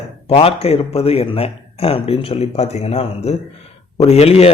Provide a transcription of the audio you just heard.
பார்க்க இருப்பது என்ன அப்படின்னு சொல்லி பார்த்தீங்கன்னா ஒரு எளிய